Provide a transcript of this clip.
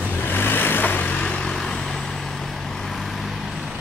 (no speech)